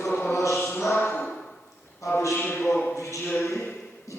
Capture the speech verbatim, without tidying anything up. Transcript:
Dokonasz znaku, abyśmy go widzieli i